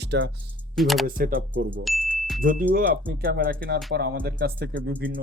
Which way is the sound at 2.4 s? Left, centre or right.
Right.